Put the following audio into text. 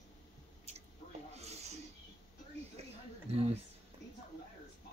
Mm.